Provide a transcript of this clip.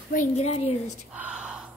Rain, get out of here this.